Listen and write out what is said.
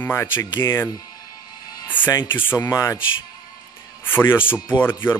Much again. Thank you so much for your support, your